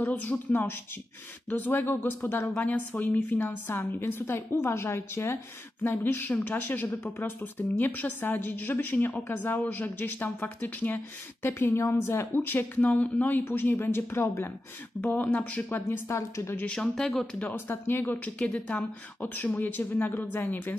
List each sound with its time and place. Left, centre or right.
0.1 s a woman's voice: left
2.5 s a woman's voice: left
5.9 s a woman's voice: left
13.9 s speech: left
15.0 s a woman's voice: left
16.1 s a woman's voice: left
16.7 s speech: centre
17.6 s a woman's voice: left